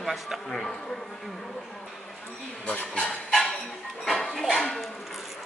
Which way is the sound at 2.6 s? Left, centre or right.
Left.